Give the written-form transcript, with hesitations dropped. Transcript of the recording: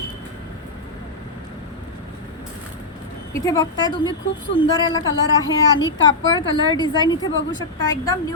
इथे बघताय तुम्ही, खूप सुंदर याला कलर आहे आणि कापड, कलर, डिझाईन इथे बघू शकता, एकदम न्यू.